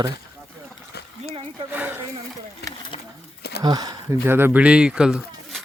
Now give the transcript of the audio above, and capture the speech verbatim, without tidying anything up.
ಹಾಂ, ಇದ್ಯಾವುದೋ ಬಿಳಿ ಕಲ್ಲು.